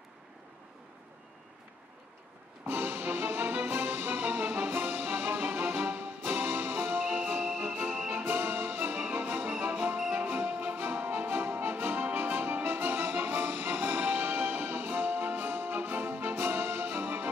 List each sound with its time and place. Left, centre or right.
2.6 s music: right